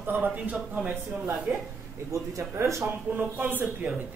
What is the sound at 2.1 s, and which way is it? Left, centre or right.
Speech, right.